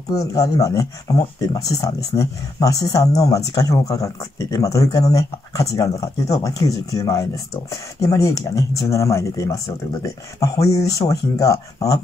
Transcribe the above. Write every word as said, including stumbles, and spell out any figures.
僕が今ね、持っているまあ資産ですね。まあ資産のまあ時価評価額って言って、まあどれくらいのね、価値があるのかっていうと、まあきゅうじゅうきゅうまんえんですと。で、まあ利益がね、じゅうななまんえん出ていますよということで、まあ保有商品が、まあ